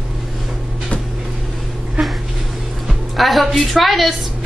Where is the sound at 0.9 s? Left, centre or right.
Left.